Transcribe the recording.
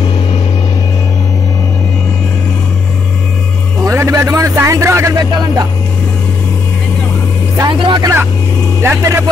పొంగలగడ్డ పెట్టమని సాయంత్రం అక్కడ పెట్టాలంట. సాయంత్రం అక్కడ లేకపోతే రేపు.